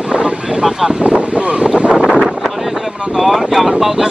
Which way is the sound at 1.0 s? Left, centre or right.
Right.